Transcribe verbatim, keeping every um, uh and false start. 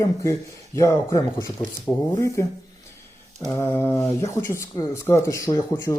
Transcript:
Я окремо хочу про це поговорити. Е, Я хочу сказати, що я хочу.